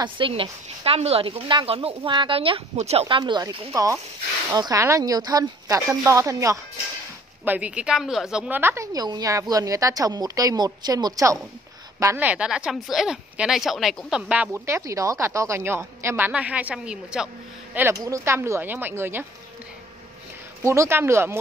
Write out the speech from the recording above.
Là xinh này. Cam lửa thì cũng đang có nụ hoa cao nhá. Một chậu cam lửa thì cũng có khá là nhiều thân, cả thân to thân nhỏ. Bởi vì cái cam lửa giống nó đắt ấy, nhiều nhà vườn người ta trồng một cây một trên một chậu, bán lẻ ta đã 150 rồi. Cái này chậu này cũng tầm 3-4 tép gì đó, cả to cả nhỏ. Em bán là 200.000 một chậu. Đây là vũ nữ cam lửa nhá mọi người nhá. Vũ nữ cam lửa.